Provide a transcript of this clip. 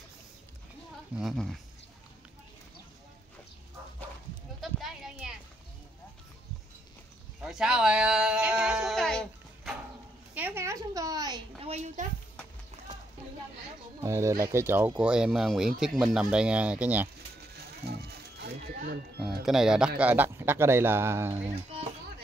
Rồi sao rồi? Kéo áo xuống coi. Kéo cái áo xuống coi, tao quay YouTube. Đây là cái chỗ của em Nguyễn Thiết Minh nằm đây nha cả nhà. Cái này là đất ở đây là.